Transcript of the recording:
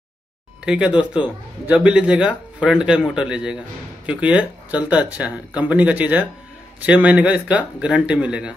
ठीक है दोस्तों, जब भी लीजिएगा फ्रंट का ही मोटर लीजिएगा, क्योंकि ये चलता अच्छा है, कंपनी का चीज़ है। 6 महीने का इसका गारंटी मिलेगा।